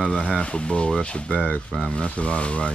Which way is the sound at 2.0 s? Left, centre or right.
Left.